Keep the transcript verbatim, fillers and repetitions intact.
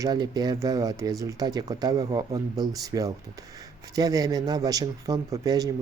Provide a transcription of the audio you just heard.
Переворот, в результате которого он был свергнут. В те времена Вашингтон по-прежнему.